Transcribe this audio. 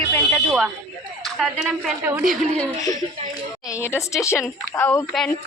প্যান্টটা ধোয়া, তার জন্য আমি প্যান্টটা উঠে উঠে। এই এটা স্টেশন, তাও প্যান্ট।